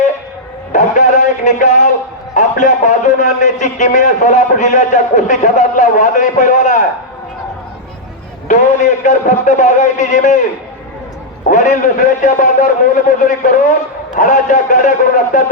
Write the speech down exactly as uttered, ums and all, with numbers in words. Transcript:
धक्कादायक निकाल आपल्या बाजून आणण्याची किमया सोलापूर जिल्ह्याच्या कुस्ती छतातला वादळी पैलवान आहे. दोन एकर फक्त बागायती जमीन, वडील दुसऱ्याच्या बांधावर मोलमजुरी करून हाडाच्या काड्या करून रक्ताचा.